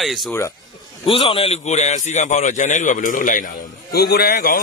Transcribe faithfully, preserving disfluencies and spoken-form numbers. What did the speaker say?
တွေစိုးတာဦးဆောင်တဲ့လူကိုယ်တိုင်စည်းကမ်းဖောက်တော့ကျန်တဲ့လူကဘယ်လိုလုပ်လိုက်နာတော့ကိုကိုယ်တိုင်ခေါင်း။